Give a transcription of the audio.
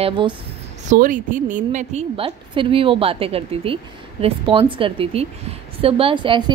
वो सो रही थी, नींद में थी, बट फिर भी वो बातें करती थी, रिस्पॉन्स करती थी। सो बस ऐसे।